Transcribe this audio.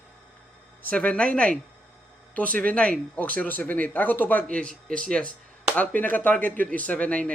799, 279 o 078. Ako tubag is yes. Ang pinaka-target yun is 799.